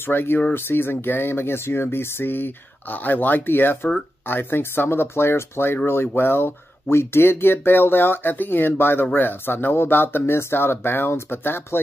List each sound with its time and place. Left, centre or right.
0.0 s speech: left